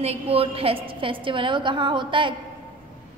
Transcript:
Snake boat festival है वो कहाँ होता है?